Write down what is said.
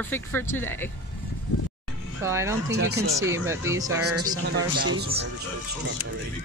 Perfect for today. Well, I don't think you can see, but these are sunflower seeds.